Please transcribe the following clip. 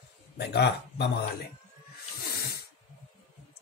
Venga, va, vamos a darle.